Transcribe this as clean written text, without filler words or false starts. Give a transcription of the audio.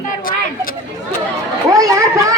ஓ, யார்ப்பா?